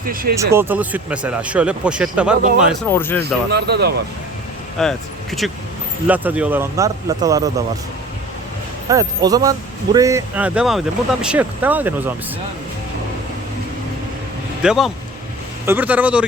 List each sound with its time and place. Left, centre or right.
0.0 s speech: right
0.5 s speech: centre
2.9 s speech: centre
3.5 s speech: right
4.8 s speech: centre
8.9 s speech: centre
14.6 s speech: centre